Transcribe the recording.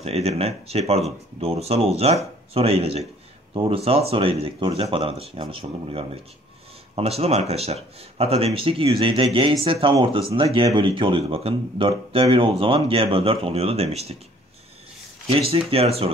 Edirne. Pardon, doğrusal olacak, sonra eğilecek. Doğrusal sonra eğilecek. Doğru cevap Adana'dır. Yanlış oldu, bunu görmedik. Anlaşıldı mı arkadaşlar? Hatta demiştik ki yüzeyde G ise tam ortasında G bölü 2 oluyordu. Bakın 4'te 1 olduğu zaman G bölü 4 oluyordu demiştik. Geçtik diğer soru.